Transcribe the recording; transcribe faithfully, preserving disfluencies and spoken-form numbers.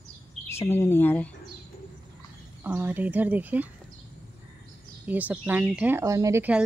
समझ में नहीं आ रहा है। और इधर देखिए ये सब प्लांट है। और मेरे ख्याल।